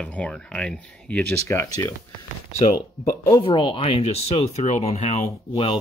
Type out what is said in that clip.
A horn. You just got to. So, but overall, I am just so thrilled on how well